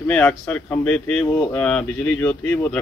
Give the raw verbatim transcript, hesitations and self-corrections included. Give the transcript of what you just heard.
में अक्सर खंबे थे, वो बिजली जो थी वो।